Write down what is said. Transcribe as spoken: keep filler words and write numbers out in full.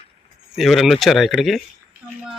ఎవరన్నా వచ్చారా ఇక్కడికి? మా.